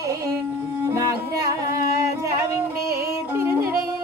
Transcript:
നാഗരാജാവിന്റെ തിരുനടയിൽ.